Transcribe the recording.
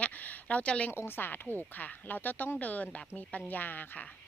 เราจะเล็งองศาถูกค่ะ เราจะต้องเดินแบบมีปัญญาค่ะ